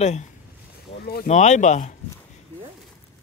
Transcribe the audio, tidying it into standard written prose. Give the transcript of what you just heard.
No hay, va.